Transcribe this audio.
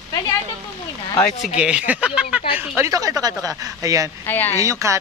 Bali, ano po muna? Ay, sige. Yung cottage. Oh, dito ka, dito ka, dito ka. Ayan. Ayan. Yun yung